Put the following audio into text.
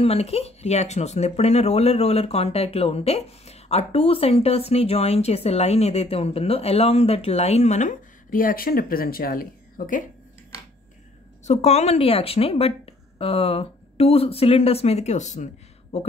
మనకి రియాక్షన్ వస్తుంది. ఎప్పుడైనా రోలర్ రోలర్ కాంటాక్ట్లో ఉంటే ఆ టూ సెంటర్స్ని జాయిన్ చేసే లైన్ ఏదైతే ఉంటుందో along that line మనం రియాక్షన్ రిప్రజెంట్ చేయాలి. Okay, so common రియాక్షనే but two cylinders మీదకి వస్తుంది.